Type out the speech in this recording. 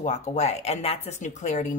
Walk away. And that's this new clarity.